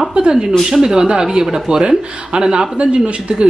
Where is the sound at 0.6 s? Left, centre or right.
Centre.